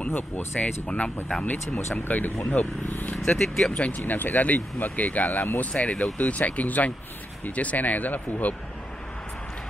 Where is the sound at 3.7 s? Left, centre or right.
Left.